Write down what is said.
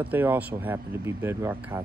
But they also happen to be bedrock.